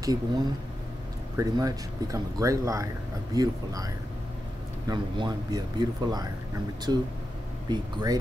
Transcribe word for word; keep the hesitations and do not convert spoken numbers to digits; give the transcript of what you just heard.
Keep it one. Pretty much become a great liar, a beautiful liar. Number one, be a beautiful liar. Number two, be great.